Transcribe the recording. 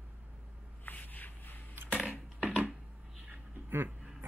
うん。